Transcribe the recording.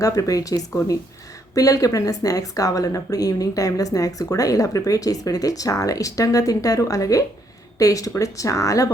Prepare చేసుకొని పిల్లలకి ఎప్పుడైనా స్నాక్స్ కావాలన్నప్పుడు ఈవినింగ్ టైంలో స్నాక్స్ కూడా ఇలా ప్రిపేర్ చేసి పెడితే చాలా ఇష్టంగా తింటారు. అలాగే టేస్ట్ కూడా చాలా.